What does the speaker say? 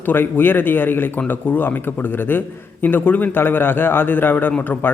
துறை உயரதிகாரிகளை கொண்ட குழு அமைக்கப்படுகிறது. இந்த குழுவின் தலைவராக ஆதிதிராவிடர் மற்றும்